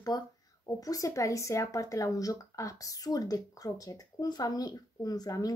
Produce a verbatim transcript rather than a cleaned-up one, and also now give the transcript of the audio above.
O puse pe Alice să ia parte la un joc absurd de crochet cu un, flamingo, cu un flamingo.